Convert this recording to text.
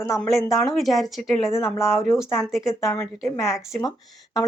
നമ്മൾ എന്താണോ വിചാരിച്ചിട്ടുള്ളത് നമ്മൾ ആ ഒരു സ്ഥാനത്തേക്ക് എത്താൻ വേണ്ടിയിട്ട് മാക്സിമം നമ്മൾ.